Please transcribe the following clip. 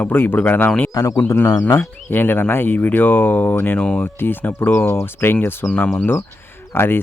ఇప్పుడు పెడదామని అనుకుంటున్నాను అన్న. ఏం లేదన్న, ఈ వీడియో నేను తీసినప్పుడు స్ప్రేయింగ్ చేస్తున్నా మందు అది.